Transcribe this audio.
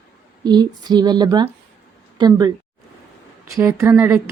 ഈ ശ്രീവല്ലഭ ടെമ്പിൾ. ക്ഷേത്രനടയ്ക്ക്.